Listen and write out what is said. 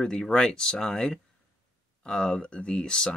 The right side of the